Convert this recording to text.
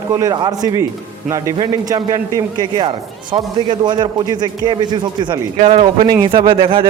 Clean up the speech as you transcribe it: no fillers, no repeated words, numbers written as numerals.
কোহলির আরসিবি না defending champion team KKR? সব দিকে 2025-এ কে বেশি শক্তিশালী? কেকেআর ওপেনিং হিসাবে দেখা।